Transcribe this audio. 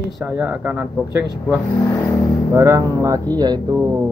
Saya akan unboxing sebuah barang lagi, yaitu